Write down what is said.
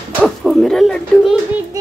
ओहो मेरा लड्डू।